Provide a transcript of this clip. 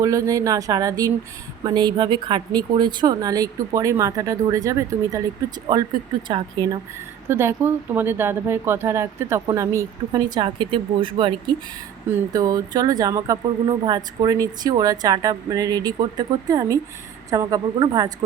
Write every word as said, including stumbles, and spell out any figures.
বললো যে না, সারাদিন মানে এইভাবে খাটনি করেছো, নাহলে একটু পরে মাথাটা ধরে যাবে, তুমি তাহলে একটু অল্প একটু চা খেয়ে নাও। তো দেখো তোমাদের দাদাভাইয়ের কথা রাখতে তখন আমি একটুখানি চা খেতে বসবো আর কি। তো চলো জামা কাপড়গুলো ভাঁজ করে নিচ্ছি। ওরা চাটা মানে রেডি করতে করতে আমি জামা কাপড়গুলো ভাঁজ।